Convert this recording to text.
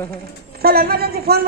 चल, emergency phone.